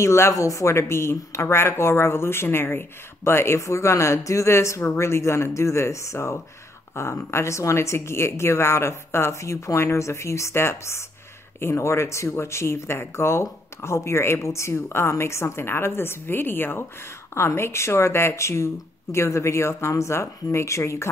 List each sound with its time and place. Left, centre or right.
0.0 s speech: left